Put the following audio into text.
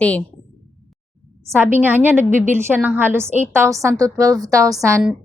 Sabi nga niya, nagbibill siya ng halos 8,000 to 12,000.